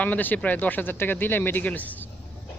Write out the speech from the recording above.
বাংলাদেশে প্রায় 10,000 টাকা দিলে মেডিকেল।